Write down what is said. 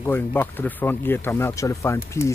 Going back to the front gate, I actually find peace.